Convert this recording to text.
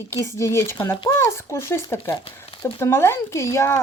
Якісь яєчка на Пасху, щось таке. Тобто маленьке я.